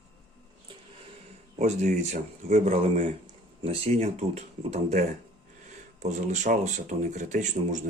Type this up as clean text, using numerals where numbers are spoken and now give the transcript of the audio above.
Ось дивіться, вибрали ми насіння тут, ну там, де позалишалося, то не критично, можна.